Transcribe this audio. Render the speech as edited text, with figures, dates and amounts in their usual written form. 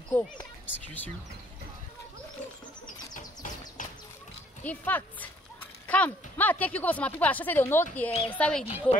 Go. Excuse you? In fact, come, ma take you go to my people. I sure say they know the side where you go.